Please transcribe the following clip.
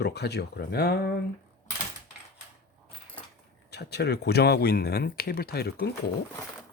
하죠. 그러면 차체를 고정하고 있는 케이블 타이를 끊고.